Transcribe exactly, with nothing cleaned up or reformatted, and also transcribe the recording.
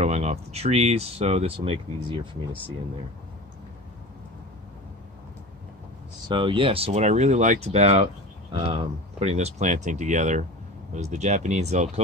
Growing off the trees, so this will make it easier for me to see in there. So yeah, so what I really liked about um, putting this planting together was the Japanese Zelkova.